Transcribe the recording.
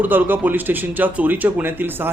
तालुका police स्टेशनच्या चोरीच्या गुन्ह्यातील सहा.